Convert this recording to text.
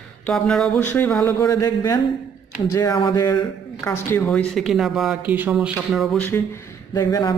তো আপনারা অবশ্যই ভালো করে দেখবেন যে আমাদের কাজটি হয়েছে কিনা বা কি সমস্যা, আপনারা অবশ্যই দেখবেন।